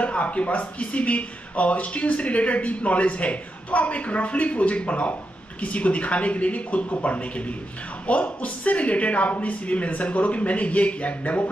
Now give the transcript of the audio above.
आपके पास किसी भी स्टील से related deep knowledge है तो आप एक रफली प्रोजेक्ट बनाओ, किसी को दिखाने के लिए नहीं, खुद को पढ़ने के लिए, और उससे रिलेटेड आप अपनी सीवी मेंशन करो कि मैंने ये किया, एक डेमो।